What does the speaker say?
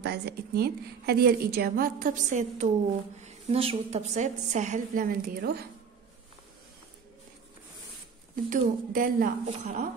زائد 2. هذه هي الإجابة. تبسيط ونشر التبسيط سهل بلا ما نديروه. ندو دالة أخرى.